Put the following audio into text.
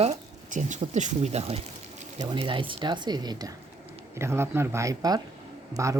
Change করতে সুবিধা হয়। যেমন এই আইসিটা আছে, যে এটা হলো আপনার ভাইপার 12।